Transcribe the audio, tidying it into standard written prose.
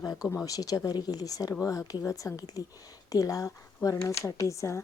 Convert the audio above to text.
बायको मावशीच्या घरी गेली. सर्व हकीगत सांगितली. तिला वरणासाठीचा.